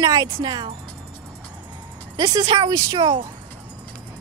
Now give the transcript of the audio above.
Nights now. This is how we stroll.